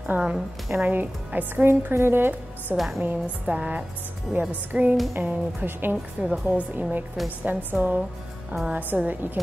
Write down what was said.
And I screen printed it, so that means that we have a screen and you push ink through the holes that you make through a stencil so that you can